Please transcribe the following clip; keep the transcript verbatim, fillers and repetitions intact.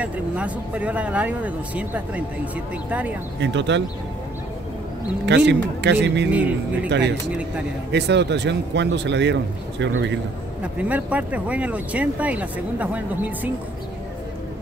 El Tribunal Superior Agrario de doscientas treinta y siete hectáreas. ¿En total? Casi, mil, casi mil, mil, mil hectáreas. Mil hectáreas. Mil hectáreas. ¿Esta dotación cuándo se la dieron, señor Leovigildo? La primera parte fue en el ochenta y la segunda fue en el dos mil cinco.